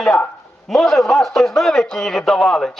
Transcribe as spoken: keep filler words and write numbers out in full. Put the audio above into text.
Може, з вас хтось знав, як її віддавали?